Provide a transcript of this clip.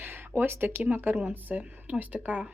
Ось такі макаронси. Ось така.